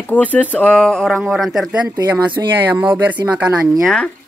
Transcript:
Khusus orang-orang tertentu ya, maksudnya yang mau bersih makanannya.